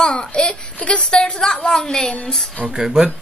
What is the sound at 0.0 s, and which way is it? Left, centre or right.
Speech, left.